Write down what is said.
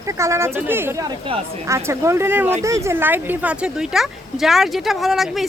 একটা কালার আছে কি? আরেকটা আছে। আচ্ছা, গোল্ডেনের মধ্যে যে লাইট ডিপ আছে দুইটা, যার যেটা ভালো লাগবে।